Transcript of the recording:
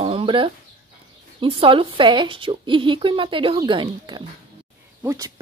Sombra, em solo fértil e rico em matéria orgânica.